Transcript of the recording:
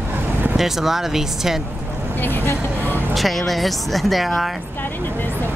There's a lot of these tent trailers there are. Got into this, so.